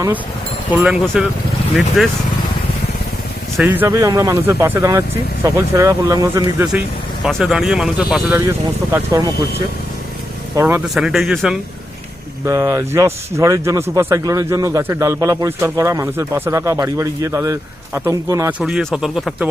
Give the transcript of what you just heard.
মানুষ কল্যাণ ঘোষের নির্দেশ, সেই হিসাবেই আমরা মানুষের পাশে দাঁড়াচ্ছি। সকল ছেলেরা কল্যাণ ঘোষের নির্দেশেই পাশে দাঁড়িয়ে, মানুষের পাশে দাঁড়িয়ে সমস্ত কাজকর্ম করছে। করোনাতে স্যানিটাইজেশন, যশ ঝড়ের জন্য, সুপার সাইক্লোনের জন্য গাছের ডালপালা পরিষ্কার করা, মানুষের পাশে রাখা, বাড়ি বাড়ি গিয়ে তাদের আতঙ্ক না ছড়িয়ে সতর্ক থাকতে।